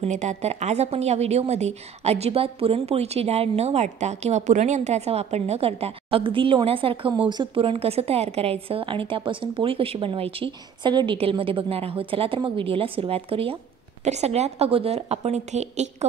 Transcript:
येतात. तर आज आपण या व्हिडिओमध्ये अजिबात पुरणपोळीची डाळ न वाटता किंवा पुरण यंत्राचा वापर न करता अगदी लोण्यासारखं मौसूद पुरण कसं तयार करायचं आणि त्यापासून पोळी कशी बनवायची सगळं डिटेलमध्ये बघणार आहोत. चला तर मग व्हिडिओला सुरुवात करूया. तर सगळ्यात अगोदर आपण इथे 1 कप